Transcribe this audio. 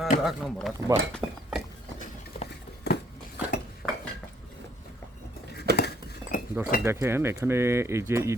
এক নম্বর। বাহ। দর্শক দেখেন, এখানে এই যে।